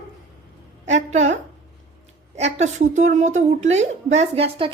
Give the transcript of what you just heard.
একটা সুতোর মতো উঠলেই ব্যাস গ্যাসটাকে।